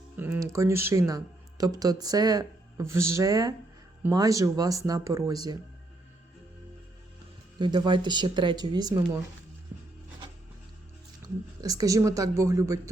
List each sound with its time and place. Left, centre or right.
0.2 s speech: centre
7.6 s speech: centre
11.6 s speech: centre